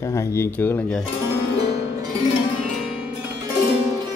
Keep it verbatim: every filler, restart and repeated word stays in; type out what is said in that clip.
Cả hai viên chữa là vậy.